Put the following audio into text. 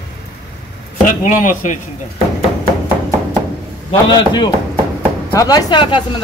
Et bulamazsın içinde. Dana eti yok. Tablaj salatası mı?